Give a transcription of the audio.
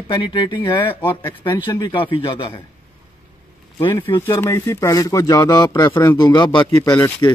Penetrating है और expansion भी काफी ज्यादा है। तो इन फ्यूचर में इसी पैलेट को ज्यादा प्रेफरेंस दूंगा बाकी पैलेट्स के